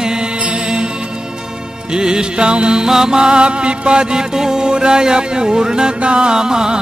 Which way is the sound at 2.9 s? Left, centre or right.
Right.